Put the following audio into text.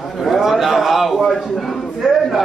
Wadjihundru tsena.